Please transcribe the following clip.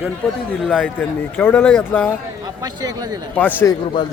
गणपती दिलेला आहे त्यांनी. केवढ्याला घेतला? 501ला दिला. 501 रुपयाला.